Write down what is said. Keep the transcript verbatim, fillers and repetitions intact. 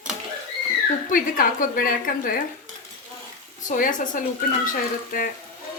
ಉಪ್ಪು ಇದಕ್ಕೆ ಹಾಕೋದು ಬೇಡ, ಯಾಕಂದರೆ ಸೋಯಾ ಸಾಸಲ್ಲಿ ಉಪ್ಪಿನ ಅಂಶ ಇರುತ್ತೆ.